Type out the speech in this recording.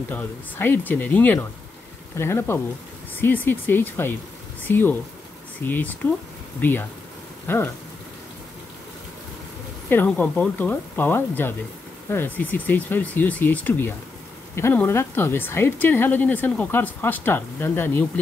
হবে সাইড চেনে, রিংয়ে নয়। তাহলে এখানে পাবো C6H5 CO CH2 Br। হ্যাঁ, এরকম কম্পাউন্ড তোমার পাওয়া যাবে। হ্যাঁ, C6H5 CO CH2 Br। এখানে মনে রাখতে হবে, side chain halogenation occurs faster than the nuclear.